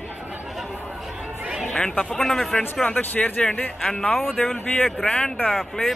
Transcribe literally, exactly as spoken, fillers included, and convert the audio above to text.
And తప్పకుండా మీ friends కూడా అందరికి షేర్ చేయండి. And now there will be a grand play.